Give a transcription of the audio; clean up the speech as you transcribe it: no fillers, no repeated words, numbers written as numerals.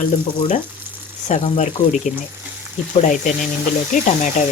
బంగాళదుంప కూడా సగం వరకు ఉడికింది. ఇప్పుడైతే నేను ఇందులోకి టమాటా.